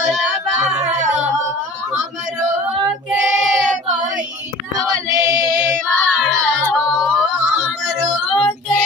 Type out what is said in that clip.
हमरो के बैठवले बाड़ा, हमरो के।